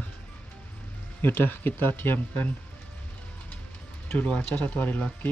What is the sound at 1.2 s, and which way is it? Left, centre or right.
Speech, left.